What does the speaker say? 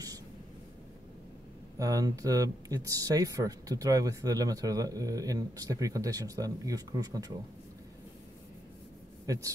And it's safer to drive with the limiter in slippery conditions than use cruise control. It's